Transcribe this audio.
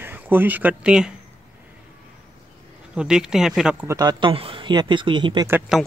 कोशिश करते हैं तो देखते हैं, फिर आपको बताता हूँ, या फिर इसको यहीं पे करता हूँ।